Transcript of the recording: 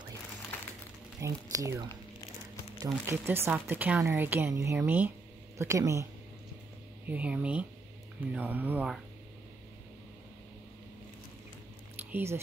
Thank you. Don't get this off the counter again. You hear me? Look at me. You hear me? No more. He's a